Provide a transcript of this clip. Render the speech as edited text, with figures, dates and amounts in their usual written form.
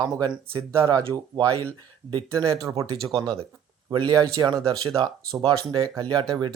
കാമുകൻ സിദ്ധരാജു വായിൽ ഡിറ്റനേറ്റർ പൊട്ടിച്ച് കൊന്നത്. വെള്ളിയാഴ്ചയാണ് ദർശിത സുഭാഷിന്റെ കല്യാട്ടെ വീട്ടിൽ.